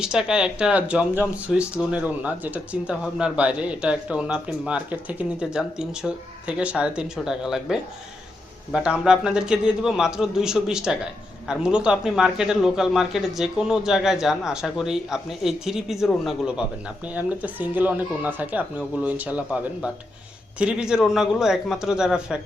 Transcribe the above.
টাকায় একটা জমজম সুইস লোনের ওড়না, যেটা চিন্তা ভাবনার বাইরে। এটা একটা ওড়না আপনি মার্কেট থেকে নিতে যান 300 থেকে 350 টাকা লাগবে, বাট আমরা আপনাদেরকে দিয়ে দিব মাত্র 220 টাকায়। আর মূলত আপনি মার্কেটে, লোকাল মার্কেটে যে কোনো জায়গায় যান, আশা করি আপনি এই থ্রি পিসের ওড়নাগুলো পাবেন না। আপনি এমনিতে সিঙ্গেল অনেক ওড়না থাকে, আপনি ওগুলো ইনশাল্লাহ পাবেন, বাট থ্রি পিসের ওড়নাগুলো একমাত্র যারা